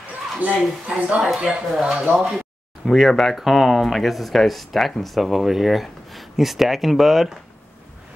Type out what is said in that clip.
We are back home. I guess this guy's stacking stuff over here. You stacking, bud?